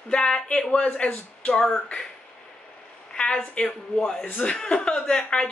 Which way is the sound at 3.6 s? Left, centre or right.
Left.